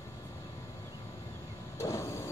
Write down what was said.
(no speech)